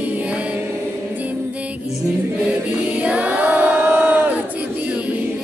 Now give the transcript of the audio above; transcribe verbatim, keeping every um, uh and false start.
है जिंदगी जिंदगी और कुछ भी।